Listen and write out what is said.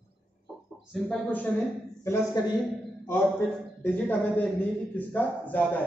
Simple question है, plus करिए और फिर डिजिट हमें देखनी है कि किसका ज़्यादा है।